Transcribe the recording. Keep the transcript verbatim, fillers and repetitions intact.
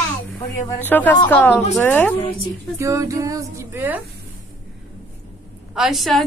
Çok az kaldı. Gördüğünüz gibi aşağı.